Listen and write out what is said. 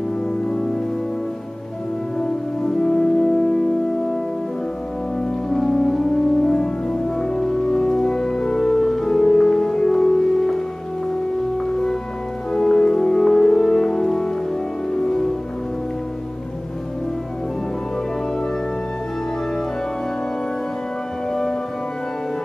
(no speech)